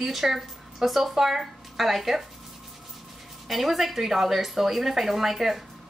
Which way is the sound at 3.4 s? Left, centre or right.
Centre.